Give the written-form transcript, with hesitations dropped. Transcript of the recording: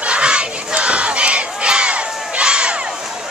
Behind you, Thomas, go! Go!